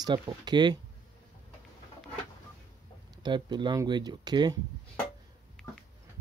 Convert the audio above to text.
Tap OK. Type language, OK.